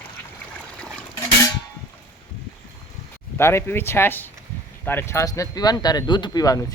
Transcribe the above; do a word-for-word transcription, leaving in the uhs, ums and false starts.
તારે પીવી છાશ? તારે છાશ નથી પીવાની, તારે દૂધ પીવાનું છે.